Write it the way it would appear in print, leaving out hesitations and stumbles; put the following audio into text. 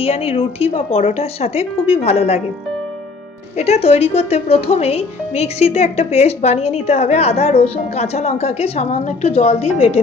বিরিয়ানি রুটি বা পরোটার সাথে খুবই ভালো লাগে। এটা তৈরি করতে প্রথমেই মিক্সিতে একটা পেস্ট বানিয়ে নিতে হবে। আদা, রসুন, কাঁচা লঙ্কাকে সামান্য একটু জল দিয়ে বেটে।